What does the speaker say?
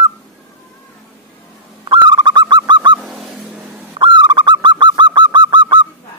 (no speech)